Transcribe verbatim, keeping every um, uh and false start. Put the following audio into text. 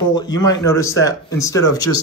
You might notice that instead of just